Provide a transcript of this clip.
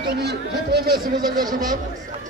Tenu vos promesses et vos engagements.